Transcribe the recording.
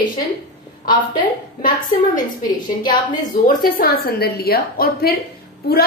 After maximum inspiration, कि आपने जोर से सांस अंदर लिया और फिर पूरा।